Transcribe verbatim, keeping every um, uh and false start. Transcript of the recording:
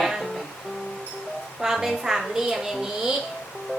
วางเป็นสามเหลี่ยมอย่างนี้